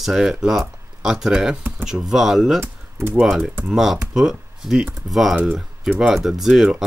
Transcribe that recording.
Questa è la A3, faccio val uguale map di val che va da 0 a